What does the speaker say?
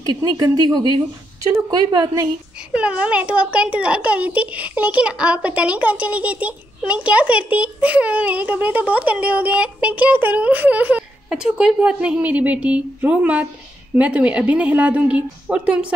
कितनी गंदी हो गई हो। चलो कोई बात नहीं। मम्मा मैं तो आपका इंतज़ार कर रही थी, लेकिन आप पता नहीं कहाँ चली गई थी। मैं क्या करती? मेरे कपड़े तो बहुत गंदे हो गए हैं, मैं क्या करूँ? अच्छा कोई बात नहीं मेरी बेटी, रो मत, मैं तुम्हें अभी नहला दूंगी और तुम।